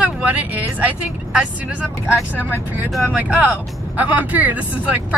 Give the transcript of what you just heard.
What it is, I think as soon as I'm actually on my period though, I'm like, oh, I'm on period. This is